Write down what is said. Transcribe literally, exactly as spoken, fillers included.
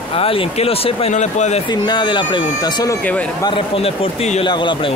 A alguien que lo sepa y no le puedes decir nada de la pregunta, solo que va a responder por ti y yo le hago la pregunta.